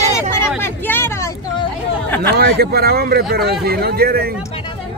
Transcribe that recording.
Para cualquiera. No, es que para hombres, pero si no quieren.